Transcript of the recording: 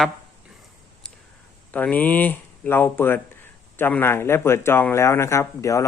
ครับ ตอนนี้เราเปิดจำหน่ายและเปิดจองแล้วนะครับ เดี๋ยวเรา